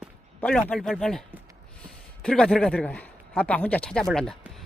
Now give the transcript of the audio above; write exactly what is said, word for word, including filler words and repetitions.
빨리 와, 빨리, 빨리, 빨리. 들어가, 들어가, 들어가. 아빠 혼자 찾아볼란다.